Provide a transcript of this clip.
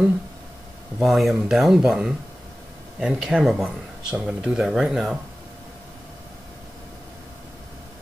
Volume down button, and camera button. So I'm going to do that right now.